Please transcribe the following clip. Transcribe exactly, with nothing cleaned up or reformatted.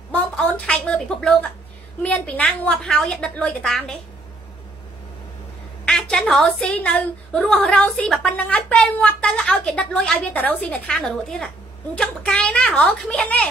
បងប្អូនឆែកមើលពិភពលោក មានពីណាងាប់ហើយដិតលុយទៅតាមទេ? អាចិនរកស៊ីនៅរស់រកស៊ីប៉ុណ្្នឹងហើយ ពេលងាប់ទៅឲ្យគេដិតលុយឲ្យវាទៅរកស៊ីនៅឋាននរកទៀត។ អញ្ចឹងប្រកែណារកគ្មានទេ។